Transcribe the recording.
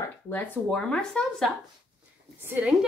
Let's warm ourselves up. Sitting